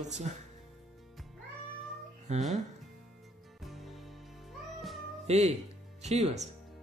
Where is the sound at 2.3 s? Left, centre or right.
Right.